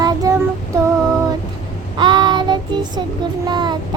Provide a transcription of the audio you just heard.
मुक्त होत. आरती सद्गुरुनाथ.